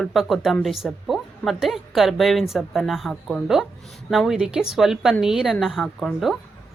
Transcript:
ಸ್ವಲ್ಪ ಕೊತ್ತಂಬರಿ ಸೊಪ್ಪು ಮತ್ತು ಕರಿಬೇವಿನ ಸೊಪ್ಪನ್ನು ಹಾಕ್ಕೊಂಡು ನಾವು ಇದಕ್ಕೆ ಸ್ವಲ್ಪ ನೀರನ್ನು ಹಾಕ್ಕೊಂಡು.